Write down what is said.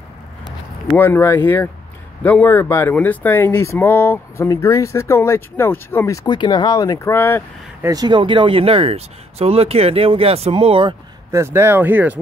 One right here. Don't worry about it. When this thing needs some oil, some grease, it's gonna let you know. She's gonna be squeaking and hollering and crying, and she's gonna get on your nerves. So look here. Then we got some more that's down here. It's